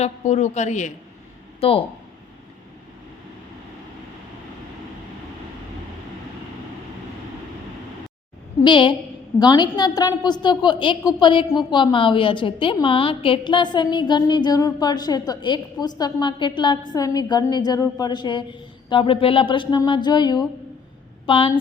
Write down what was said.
પૂરું કરીએ તો 2. ગણિતના ત્રણ પુસ્તકો એક ઉપર એક મૂકવામાં આવ્યા છે, તેમાં કેટલા સેમી ઘનની જરૂર પડશે? તો એક પુસ્તકમાં કેટલા સેમી ઘનની જરૂર પડશે? તો આપણે પહેલા પ્રશ્નમાં જોયું 5.